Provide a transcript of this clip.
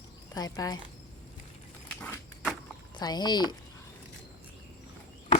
ใส่ไป ใส่ให้